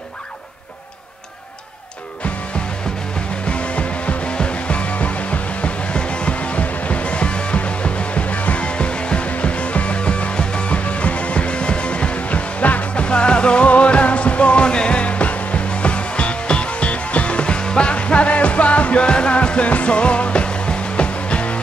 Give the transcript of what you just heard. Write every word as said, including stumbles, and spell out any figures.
La cazadora supone, baja despacio el ascensor.